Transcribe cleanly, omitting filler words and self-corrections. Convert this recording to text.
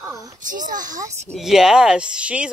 She's a husky. Yes, she's